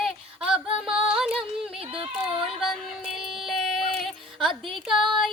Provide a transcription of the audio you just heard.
അപമാനം ഇതുപോൽ വന്നില്ലേ. അധികായ.